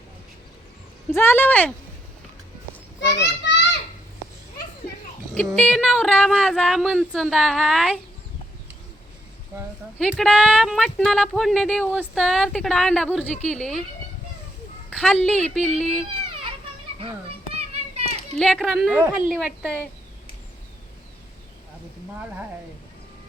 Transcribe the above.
झालं वय. किती नवरा माझा मनचंदा हाय. इकडं मटणाला फोडणे देऊस तर तिकडं अंडा भुर्जी केली, खाल्ली पिल्ली, लेकरांना खाल्ली वाटतंय. अरे ते माल आहे.